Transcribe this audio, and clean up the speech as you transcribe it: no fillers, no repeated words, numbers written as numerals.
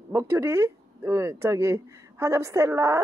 머큐리, 저기 환엽 스텔라.